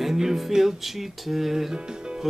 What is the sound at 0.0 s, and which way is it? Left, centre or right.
Music, centre.